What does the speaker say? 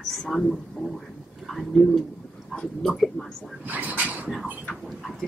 Son was born, I knew I would look at my son right now. I